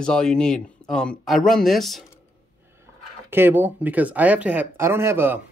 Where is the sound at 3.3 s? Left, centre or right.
Centre.